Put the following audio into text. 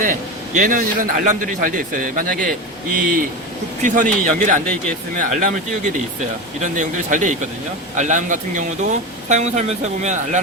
얘는 이런 알람들이 잘 돼 있어요. 만약에 이 구피선이 연결이 안 돼 있게 했으면 알람을 띄우게 돼 있어요. 이런 내용들이 잘 돼 있거든요. 알람 같은 경우도 사용 설명서에 보면 알람.